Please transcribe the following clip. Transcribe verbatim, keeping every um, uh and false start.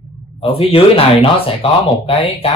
Ở phía dưới này nó sẽ có một cái cái.